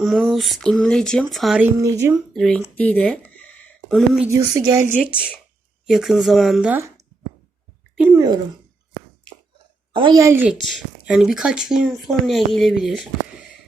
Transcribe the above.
Mouse imlecim, fare imlecim renkliydi. Onun videosu gelecek yakın zamanda. Bilmiyorum. Ama gelecek. Yani birkaç gün sonra gelebilir.